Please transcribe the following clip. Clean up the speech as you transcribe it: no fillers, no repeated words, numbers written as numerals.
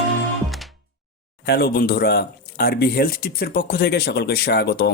Hello বন্ধুরা, আরবি health টিপসের পক্ষ থেকে সকলকে স্বাগত।